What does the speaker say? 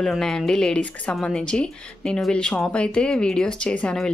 ఉన్నాయండి లేడీస్కి సంబంధించి. నేను వీళ్ళ షాప్ అయితే వీడియోస్ చేశాను. వీళ్ళ.